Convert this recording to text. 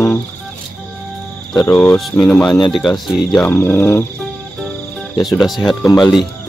Terus minumannya dikasih jamu, ya sudah sehat kembali.